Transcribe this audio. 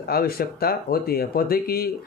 आवश्यकता होती है। पौधे की।